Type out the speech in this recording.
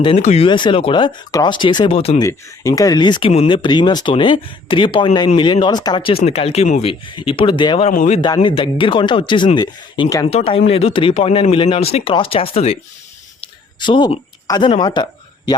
ఎందుకు యూఎస్ఏలో కూడా క్రాస్ చేసేయబోతుంది. ఇంకా రిలీజ్కి ముందే ప్రీమియర్స్తోనే $3.9 మిలియన్ కలెక్ట్ చేసింది కల్కి మూవీ. ఇప్పుడు దేవర మూవీ దాన్ని దగ్గర కొంట వచ్చేసింది. ఇంకెంతో టైం లేదు, $3.9 మిలియన్ క్రాస్ చేస్తుంది. సో అదనమాట.